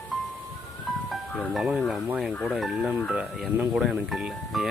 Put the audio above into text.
இருந்தாலும் எங்கள் அம்மா என் கூட இல்லைன்ற எண்ணம் கூட எனக்கு இல்லை.